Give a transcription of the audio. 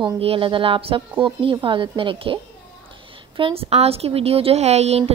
होंगे। अल्लाह ताला आप सबको अपनी हिफाजत में रखे। फ्रेंड्स, आज की वीडियो जो है ये।